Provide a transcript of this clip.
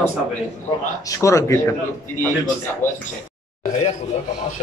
أشكرك جدا. هياخد رقم 10.